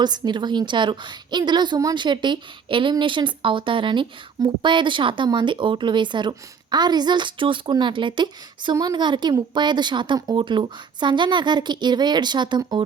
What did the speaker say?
Poles నిర్వహించారు. ఇందులో Suman Shetty eliminations అవుతారని 35% మంది ఓట్లు వేశారు. ఆ రిజల్ట్స్ చూసుకున్నట్లయితే సుమన్ గారికి 35% ఓట్లు, సంజన గారికి 27% ఓట్లు.